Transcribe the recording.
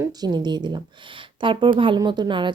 চিনি দিয়ে দিলাম। তারপর ভালো মতো নাড়া।